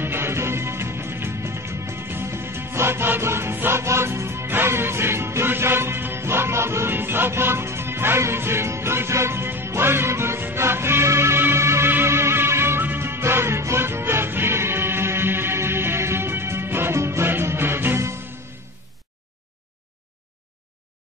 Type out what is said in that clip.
صفد صفد الجد جد، صفد صفد الجد جد، والمستحيل ترك الدخيل فوق الكلام.